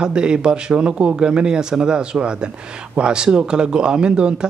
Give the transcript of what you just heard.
Hadda ay Barcelona ku hogaaminayaan sanadaha soo aadan. Waxaa sidoo kale go-aamin doonta.